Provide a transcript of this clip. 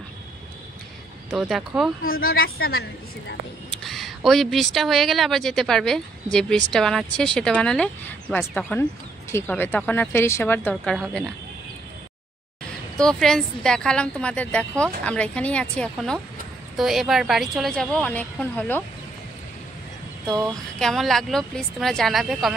তো দেখো অন্য রাস্তা বানাচ্ছে যাবে, ওই ব্রিজটা হয়ে গেলে আবার যেতে পারবে, যে ব্রিজটা বানাচ্ছে সেটা বানালে বাস তখন ঠিক হবে, তখন আর ফেরি সেবার দরকার হবে না। তো ফ্রেন্ডস দেখালাম তোমাদের, দেখো আমরা এখানেই আছি এখনও। তো এবার বাড়ি চলে যাব, অনেকক্ষণ হলো। তো কেমন লাগলো প্লিজ তোমরা জানাবে কমেন্ট।